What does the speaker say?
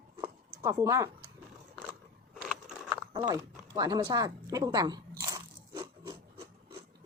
กรอบฟูมาก อร่อย หวานธรรมชาติ ไม่ปรุงแต่ง